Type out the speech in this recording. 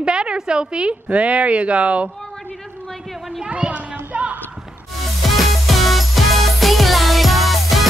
Better, Sophie. There you go. Forward, he doesn't like it when you pull on him. Stop.